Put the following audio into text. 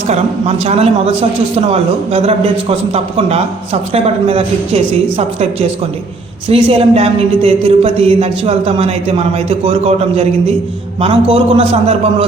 నమస్కారం. మన ఛానల్ని మొదటిసారి చూస్తున్న వాళ్ళు వెదర్ అప్డేట్స్ కోసం తప్పకుండా సబ్స్క్రైబ్ బటన్ మీద క్లిక్ చేసి సబ్స్క్రైబ్ చేసుకోండి. శ్రీశైలం డ్యామ్ నిండితే తిరుపతి నడిచి వెళ్తామని అయితే మనమైతే కోరుకోవటం జరిగింది. మనం కోరుకున్న సందర్భంలో